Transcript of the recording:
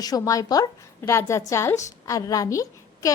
সময় পর রাজা চার্লস আর রানী।